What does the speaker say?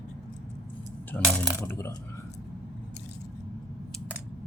So இன்னும் கொஞ்சம் போட்டுக்கிறோம்.